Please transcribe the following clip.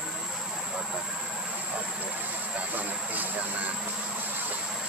តែតាមនេះពិចារណា។